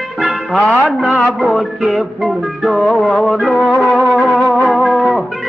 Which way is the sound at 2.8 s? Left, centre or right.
Centre.